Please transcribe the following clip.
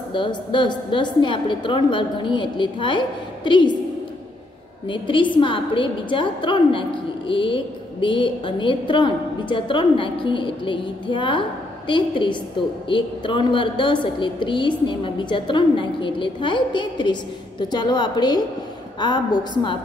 10, 10. 10ને આપણે ત્રણ વાર ગણીએ એટલે થાય 30. ને 30માં આપણે બીજા ત્રણ નાખીએ, 1, 2 અને 3. બીજા ત્રણ નાખીએ એટલે એ થયા 33. તો 1 ત્રણ વાર 10 એટલે 30, ને એમાં બીજા ત્રણ નાખીએ એટલે થાય 33. તો ચાલો આપણે આ બોક્સમાં.